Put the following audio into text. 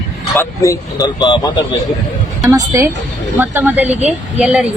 ಪತ್ನಿ ಸ್ವಲ್ಪ ಮಾತಾಡಬೇಕು. ನಮಸ್ತೆ. ಮೊತ್ತ ಮೊದಲಿಗೆ ಎಲ್ಲರಿಗೂ.